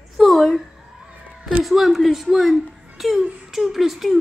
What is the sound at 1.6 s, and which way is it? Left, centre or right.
A woman's voice, centre.